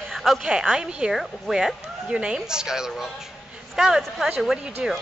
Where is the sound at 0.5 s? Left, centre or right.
Centre.